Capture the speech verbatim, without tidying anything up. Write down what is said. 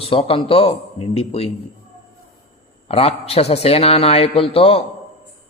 శోకంతో నిండిపోయింది. రాక్షస సేనానాయకులతో.